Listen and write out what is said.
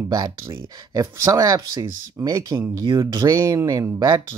Battery. If some apps is making you drain in battery.